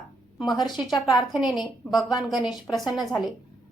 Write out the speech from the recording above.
महर्षीच्या प्रार्थनेने भगवान गणेश प्रसन्न झाले.